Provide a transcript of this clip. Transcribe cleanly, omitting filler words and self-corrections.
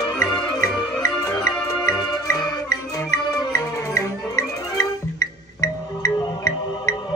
(no speech)